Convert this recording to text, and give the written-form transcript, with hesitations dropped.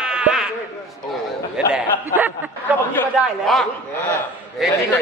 โอ้ยแดง ก็เมื่อกี้ก็ได้แล้ว เททิ้งหน่อย